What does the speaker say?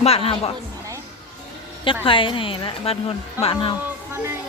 ບ້ານເຮົາບໍ່? ຈັກໃຜແດ່ລະ ບ້ານຄົນ ບ້ານເຮົາ. ເຂົາໃນ